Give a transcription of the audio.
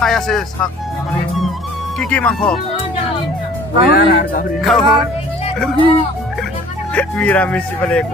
খাই আছে চাওক, মানে কি কি মাংস? গাহৰি, মুৰ্গী, নিৰামিষ ইফালে।